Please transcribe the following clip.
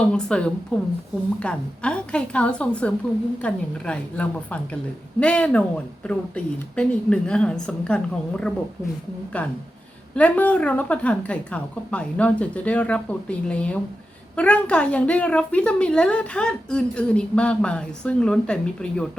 ส่งเสริมภูมิคุ้มกันไข่ขาวส่งเสริมภูมิคุ้มกันอย่างไร เรามาฟังกันเลย แน่นอนโปรตีนเป็นอีกหนึ่งอาหารสำคัญของระบบภูมิคุ้มกัน และเมื่อเรารับประทานไข่ขาวเข้าไป นอกจากจะได้รับโปรตีนแล้ว ร่างกายยังได้รับวิตามินและแร่ธาตุอื่น ๆ อีกมากมาย ซึ่งล้วนแต่มีประโยชน์